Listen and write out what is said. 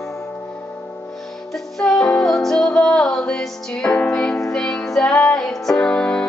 The thought of all the stupid things I've done.